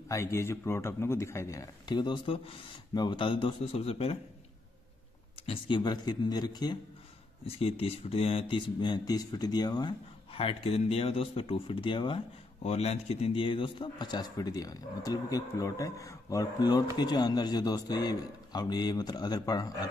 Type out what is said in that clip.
आएगी, जो प्लॉट अपने को दिखाई दे रहा है। ठीक है दोस्तों, मैं बता दूं दोस्तों, सबसे पहले इसकी बर्थ कितनी दे रखी है, इसकी 30 फीट दिया हुआ है। हाइट कितनी दिया हुआ है दोस्तों, 2 फीट दिया हुआ है। और लेंथ कितनी दी हुई है दोस्तों, 50 फीट दिया हुआ है। मतलब कि एक प्लॉट है और प्लॉट के जो अंदर जो दोस्तों ये अब ये मतलब अदर।